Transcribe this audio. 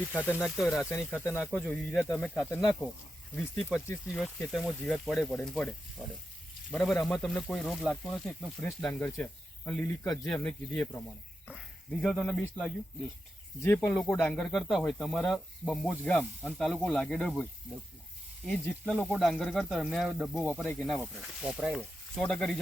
ખાતર નાખતા હોય, રાસાયણિક ખાતર નાખો છો, યુરિયા તમે ખાતર નાખો, 20થી 25 દિવસ ખેતરમાં જીવાત પડે પડે ને પડે. પડે. બરાબર. આમાં તમને કોઈ રોગ લાગતો નથી, એકદમ ફ્રેશ ડાંગર છે અને લીલી કચ જે અમને કીધી એ પ્રમાણે. રિઝલ્ટ તમને બેસ્ટ લાગ્યું? બેસ્ટ. જે પણ લોકો ડાંગર કરતા હોય, તમારા બંબોજ ગામ અને તાલુકો લાગે ડભોઈ, એ જેટલા લોકો ડાંગર કરતા હોય એમને આ ડબ્બો વપરાય કે ના વપરાય? વપરાય ને. 100% રિઝલ્ટ.